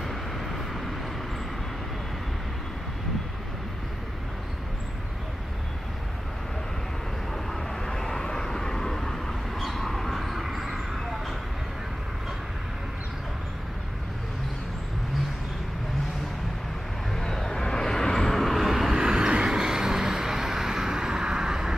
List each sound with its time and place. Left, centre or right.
0.0 s vehicle: centre
7.8 s vehicle: centre
17.1 s vehicle: centre
18.3 s vehicle: centre